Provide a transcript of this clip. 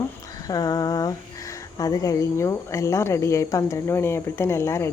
അത് കഴിഞ്ഞു, എല്ലാം റെഡിയായി. 12 മണിയായപ്പോഴത്തേന് എല്ലാം റെഡി.